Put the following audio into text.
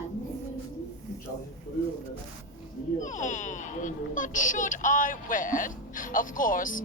Çalışıp duruyorum ben. Biliyorum çalışmak. What should I wear? Of course.